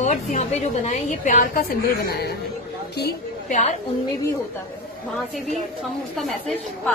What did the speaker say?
Birds यहाँ पे जो बनाए, ये प्यार का सिंबल बनाया है कि प्यार उनमें भी होता है, वहां से भी हम उसका मैसेज।